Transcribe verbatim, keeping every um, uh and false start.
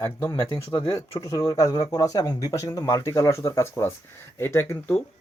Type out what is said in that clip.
একদম ম্যাচিং সুতা দিয়ে ছোটো ছোটো করে কাজগুলো করা আছে এবং দুই পাশে কিন্তু মাল্টি কালার সুতার কাজ করা আছে। এটা কিন্তু।